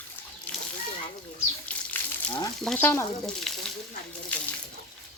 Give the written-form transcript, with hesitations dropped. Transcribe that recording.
হ্যাঁ। ভাসাও না বিদ্যা।